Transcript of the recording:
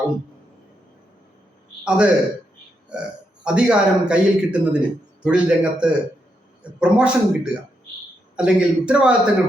അത് അധികാരം കയ്യിൽ കിട്ടുന്നതിന്, തൊഴിൽ രംഗത്ത് പ്രൊമോഷൻ കിട്ടുക, അല്ലെങ്കിൽ ഉത്തരവാദിത്തങ്ങൾ.